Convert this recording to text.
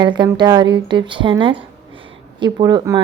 Welcome to our YouTube channel. ఇప్పుడు మా